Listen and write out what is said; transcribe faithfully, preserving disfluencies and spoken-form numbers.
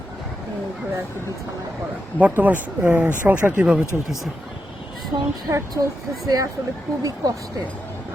তিন ধরে আর কি বিছানায় পড়া। বর্তমান আহ, সংসার কিভাবে চলতেছে? সংসার চলতেছে আসলে খুবই কষ্টে।